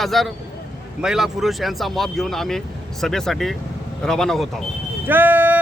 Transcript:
हजार महिला पुरुष यांचा मॉब घेऊन आम्ही सभेसाठी रवाना होत आहोत.